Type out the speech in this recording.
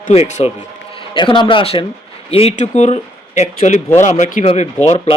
2x হবে। এখন আমরা আসেন এইটুকুর অ্যাকচুয়ালি ভর আমরা কিভাবে ভর প্লাস।